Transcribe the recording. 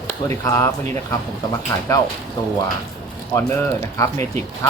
สวัสดีครับ วันนี้นะครับผมจะมาขายเจ้าตัว Honor นะครับ Magic